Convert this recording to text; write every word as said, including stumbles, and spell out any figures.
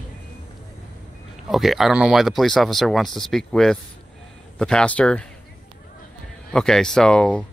Okay, I don't know why the police officer wants to speak with the pastor. Okay, so.